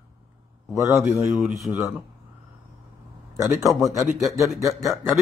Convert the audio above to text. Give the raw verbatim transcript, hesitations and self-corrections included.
Ou pa rentrer dans la révolution ça, non? Regardez comment, regardez, regardez, regardez.